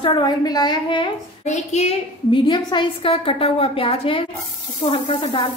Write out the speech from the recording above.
Mustard oil मिलाया है। एक ये मीडियम साइज का कटा हुआ प्याज है, इसको हल्का सा डाल।